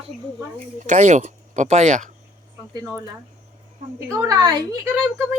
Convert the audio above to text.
Kayo, papaya. Pang tinola. Ikaw, Ray. Hingi ka, Ray. Huwag ka.